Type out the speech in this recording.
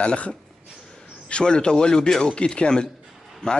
على الآخر. شو ولاو تو؟ ولاو يبيعوا kit كامل. ما.